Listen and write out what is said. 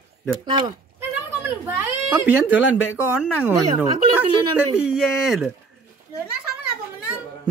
Lho. Lah apa? Lah sampean kok meneng bae. Oh, biyen dolan mbek Konang ngono. Aku lho dolan Maksudnya piye lho? Lho, nah sama apa menang?